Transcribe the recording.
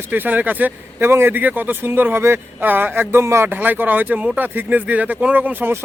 স্টেশনের কাছে। এবং এদিকে কত সুন্দরভাবে একদম ঢালাই করা হয়েছে মোটা থিকনেস দিয়ে, যাতে কোনো রকম সমস্যা।